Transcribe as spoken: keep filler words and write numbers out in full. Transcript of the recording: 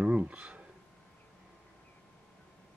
Rules.